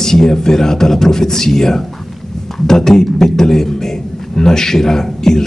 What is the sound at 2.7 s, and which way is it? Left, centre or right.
A man's voice, centre.